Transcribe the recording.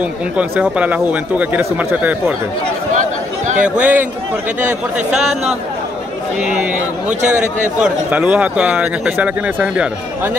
Un consejo para la juventud que quiere sumarse a este deporte. Que jueguen, porque este deporte es sano y muy chévere este deporte. Saludos a en especial a quienes deseas enviar.